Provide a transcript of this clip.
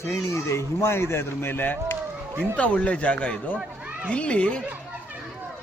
ಶ್ರೇಣಿ ಇದೆ, ಹಿಮ ಇದೆ ಅದ್ರ ಮೇಲೆ. ಇಂಥ ಒಳ್ಳೆ ಜಾಗ ಇದು. ಇಲ್ಲಿ.